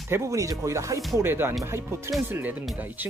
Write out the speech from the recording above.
대부분이 이제 거의 다 hypo red 아니면 hypo trans red입니다. 이